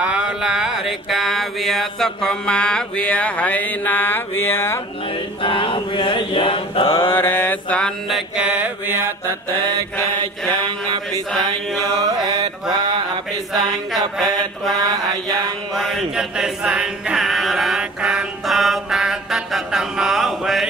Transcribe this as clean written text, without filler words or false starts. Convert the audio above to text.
Oḷārikā vā sukhumā vā hīnā vā paṇītā vā yaṃ dūre santike vā tadekajjhaṃ abhisaññūhitvā abhisaṅkhapitvā ayaṃ vuccati saṅkhārakkhandho. Tattha katamo